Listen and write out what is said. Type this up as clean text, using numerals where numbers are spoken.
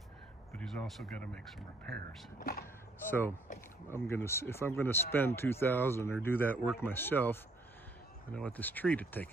But he's also got to make some repairs. So if I'm gonna spend $2,000 or do that work myself, I want this tree to take